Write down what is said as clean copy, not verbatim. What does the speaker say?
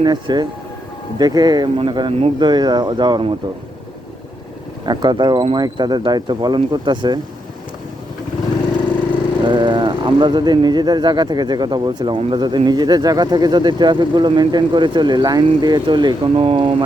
এসছে, দেখে মনে করেন মুগ্ধ হয়ে যাওয়ার মতো। এক কথায় অমায়িক তাদের দায়িত্ব পালন করতেছে। আমরা যদি নিজেদের জায়গা থেকে, যে কথা বলছিলাম, আমরা যদি নিজেদের জায়গা থেকে যদি ট্রাফিকগুলো মেনটেন করে চলি, লাইন দিয়ে চলি, কোনো।